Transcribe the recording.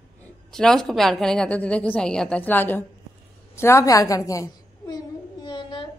चलाओ उसको प्यार करने जाते हो, गुस्सा आता है। चला जाओ, चलाओ प्यार करके।